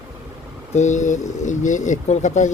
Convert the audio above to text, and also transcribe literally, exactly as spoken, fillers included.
তো ইয়ে কলকাতায়।